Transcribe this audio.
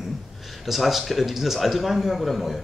Das heißt, sind das alte Weinberge oder neue?